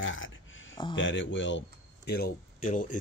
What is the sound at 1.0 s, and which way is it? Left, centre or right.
Speech, left.